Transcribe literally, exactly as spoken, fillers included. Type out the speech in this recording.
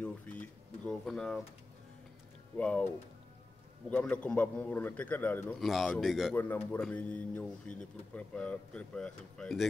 Ñëw fii because fa naa waaw bugg am na combat bu mu waroon a tekka daal, no. So Waaw, dëgg. Bëggoon naa mburam yi ñuy ñëw fii nii pour préparer préparer seen fight. Dëgg.